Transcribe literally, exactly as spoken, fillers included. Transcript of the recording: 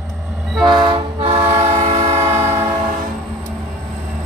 (no speech)